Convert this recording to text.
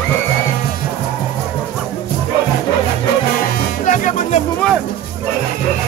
Lage bann nan pou mwen.